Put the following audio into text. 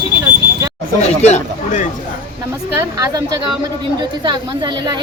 विनंती. नमस्कार, आज आमच्या गावामध्ये भीमज्योतीचं आगमन झालेलं आहे.